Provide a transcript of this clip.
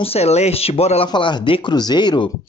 Celeste, bora lá falar de Cruzeiro?